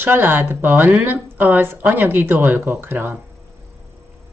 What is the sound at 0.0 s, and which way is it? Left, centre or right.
Speech, right.